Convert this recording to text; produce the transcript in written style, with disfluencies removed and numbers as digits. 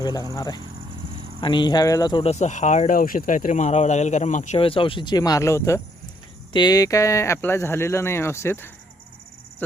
लागणार आहे. आणि ह्या वेळेला थोडंसं हार्ड औषध काहीतरी मारावं लागेल, कारण मागच्या वेळेचं औषध जे मारलं होतं ते काय ॲप्लाय झालेलं नाही व्यवस्थित.